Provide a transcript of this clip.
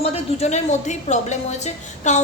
তোমাদের দুজনের মধ্যেই প্রবলেম হয়েছে।